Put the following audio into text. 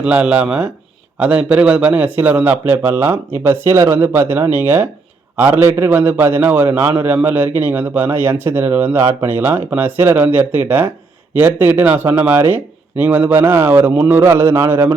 இல்லாமல் அதன் பிறகு வந்து பார்த்தீங்கன்னா சீலர் வந்து அப்ளை பண்ணலாம். இப்போ சீலர் வந்து பார்த்தீங்கன்னா நீங்கள் அரை லிட்டருக்கு வந்து பார்த்தீங்கன்னா ஒரு 400 ml வரைக்கும் நீங்கள் வந்து பார்த்தீங்கன்னா என்சி தினர் வந்து ஆட் பண்ணிக்கலாம். இப்போ நான் சீலர் வந்து எடுத்துக்கிட்டேன். எடுத்துக்கிட்டு நான் சொன்ன மாதிரி நீங்கள் வந்து பார்த்தீங்கன்னா ஒரு 300 அல்லது 400 ml.